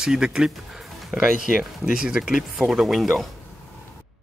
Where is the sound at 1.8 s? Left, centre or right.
Centre.